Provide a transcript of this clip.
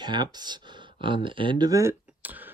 Caps on the end of it.